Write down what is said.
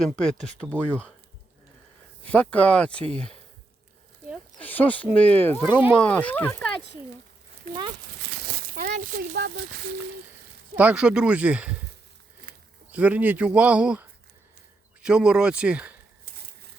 Будемо пити з тобою з акації, з сосни, з ромашки. Акацію. На. Я навіть хоч бабусі. Так що, друзі, зверніть увагу, в цьому році.